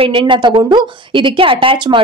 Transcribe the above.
Pendant ನ ತಗೊಂಡು ಇದಕ್ಕೆ ಅಟ್ಯಾಚ್.